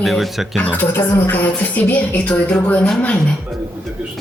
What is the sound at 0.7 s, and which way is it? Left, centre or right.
Speech, left.